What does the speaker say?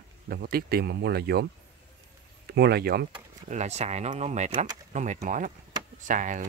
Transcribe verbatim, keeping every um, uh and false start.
Đừng có tiếc tiền mà mua là dởm. Mua là dởm là xài nó nó mệt lắm, nó mệt mỏi lắm. Xài.